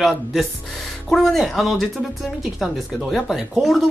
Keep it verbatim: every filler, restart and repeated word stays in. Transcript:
らです。これはね、あの、実物見てきたんですけど、やっぱね、コールド。